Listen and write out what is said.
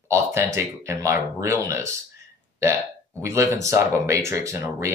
authentic and my realness, that we live inside of a matrix and a